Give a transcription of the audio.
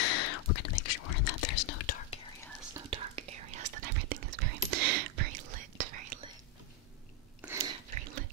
We're gonna make sure that there's no dark areas, no dark areas, that everything is very, very lit, very lit, very lit.